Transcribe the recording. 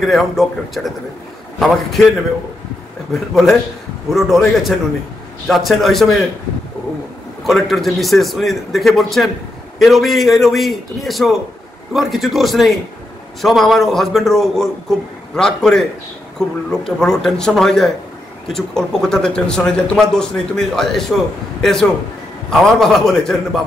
Greyhound dog ছেড়ে দেবে, আমাকে খেয়ে নেবে ও বলে পুরো ডরে গেছেন উনি। যাচ্ছেন ওই সময় কালেক্টর যে মিসেস, উনি দেখে বলছেন, এ রবি, এ রবি, তুমি এসো, তোমার কিছু দোষ নেই, সব আমার হাজব্যান্ডেরও খুব রাগ করে, খুব লোকটা বড় টেনশন হয়ে যায়, কিছু অল্প কথাতে টেনশন হয়ে যায়, তোমার দোষ নেই, তুমি এসো এসো। আমার বাবা বলেছেন, বাবা।